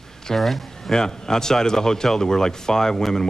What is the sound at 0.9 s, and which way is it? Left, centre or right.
Speech, left.